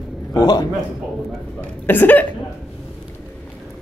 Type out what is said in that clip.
What? That's a bottle of methadone. Is it? Yeah.